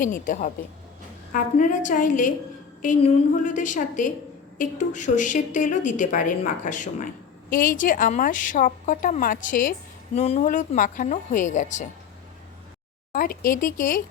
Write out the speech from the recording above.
নিতে হবে। আপনারা চাইলে এই নুন হলুদের সাথে একটু সর্ষের তেলও দিতে পারেন মাখার সময়। এই যে আমার সব কটা মাছে নুন হলুদ মাখানো হয়ে গেছে। আর এদিকে।